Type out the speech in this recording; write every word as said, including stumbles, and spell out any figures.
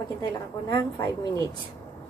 Maghintay lang ako ng five minutes.